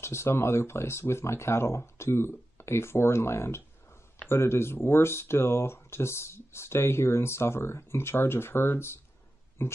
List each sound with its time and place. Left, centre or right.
0.0 s speech: left